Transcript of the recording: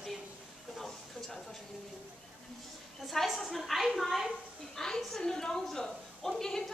Genau, kannst du einfach hinlegen. Das heißt, dass man einmal die einzelne Longe um die